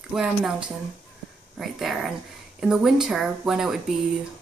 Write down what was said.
Gwaeam Mountain right there. And in the winter, when it would be